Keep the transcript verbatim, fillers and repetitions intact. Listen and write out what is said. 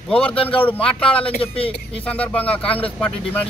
గోవర్ధన్ గౌడ్ మాట్లాడాలని చెప్పి ఈ సందర్భంగా కాంగ్రెస్ పార్టీ డిమాండ్.